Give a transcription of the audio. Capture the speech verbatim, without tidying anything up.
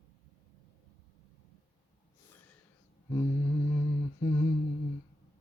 Mm-hmm.